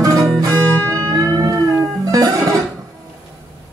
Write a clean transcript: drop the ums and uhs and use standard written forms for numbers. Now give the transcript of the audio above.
(no speech)